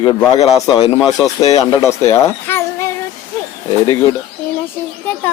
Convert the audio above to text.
Good. బాగా రాస్తావా? ఎన్ని marks వస్తాయి? 100 వస్తాయా? 100 వచ్చి. Very good. నేను.